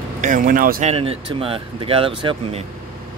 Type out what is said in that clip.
And when I was handing it to the guy that was helping me,